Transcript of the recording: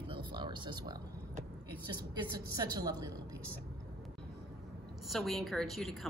Little flowers as well. It's such a lovely little piece. So we encourage you to come.